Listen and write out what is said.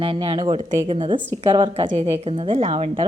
തന്നെയാണ് കൊടുത്തേക്കുന്നത്. സ്റ്റിക്കർ വർക്കാണ് ചെയ്തേക്കുന്നത്. ലാവൻഡർ.